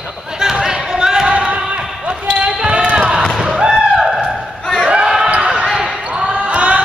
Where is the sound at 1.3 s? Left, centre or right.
Right.